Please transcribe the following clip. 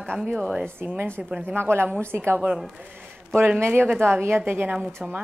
A cambio es inmenso y por encima con la música por el medio, que todavía te llena mucho más.